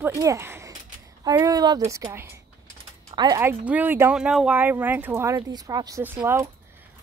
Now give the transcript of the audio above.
But yeah, I really love this guy. I really don't know why I ranked a lot of these props this low.